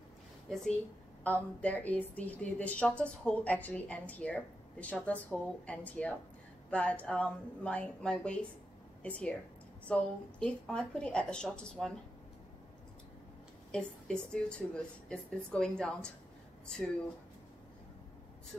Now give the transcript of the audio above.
You see, there is the shortest hole actually end here. The shortest hole end here, but my waist is here. So if I put it at the shortest one, it's still too loose. It's going down to